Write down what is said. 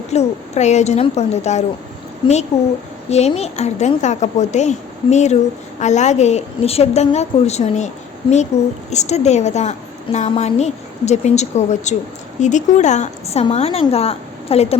రెట్లు ప్రయోజనం పొందుతారు. మీకు ఏమీ అర్థం కాకపోతే మీరు అలాగే నిశ్శబ్దంగా కూర్చొని మీకు ఇష్టదేవత నామాన్ని జపించుకోవచ్చు. ఇది కూడా సమానంగా ఫలితం.